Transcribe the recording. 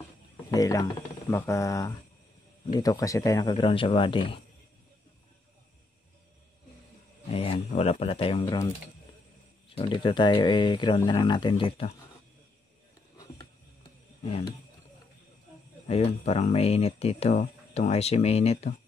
Hindi lang, baka dito kasi tayo naka-ground sa body. Ayan, wala pala tayong ground. So dito tayo, eh, ground na lang natin dito. Ayan. Ayun, parang mainit dito. Itong IC mainit oh.